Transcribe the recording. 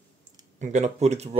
I'm gonna put it